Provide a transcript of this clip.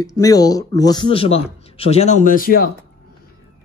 没有螺丝是吧？首先呢，我们需要。